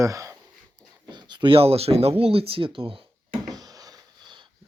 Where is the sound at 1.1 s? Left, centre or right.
Right.